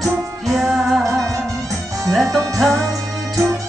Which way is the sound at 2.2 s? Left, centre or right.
Right.